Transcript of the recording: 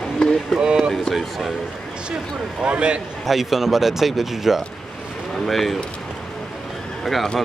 Niggas ain't saying. How you feeling about that tape that you dropped? I mean, I got 100.